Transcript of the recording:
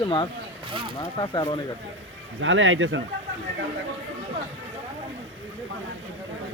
মাছ মাছ আছে আর অনেক আছে। জালে আইতেছে না।